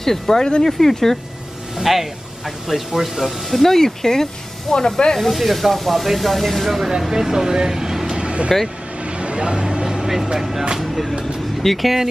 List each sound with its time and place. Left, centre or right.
0.0 s speech: centre
1.8 s speech: centre
3.7 s speech: centre
5.3 s speech: centre
7.0 s speech: centre
8.2 s vehicle: right
9.4 s speech: right
9.8 s vehicle: centre
10.8 s speech: centre